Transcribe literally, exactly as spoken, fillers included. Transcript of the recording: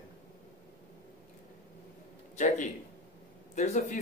Jackie, there's a few